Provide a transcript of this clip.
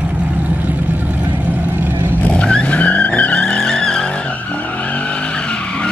(no speech)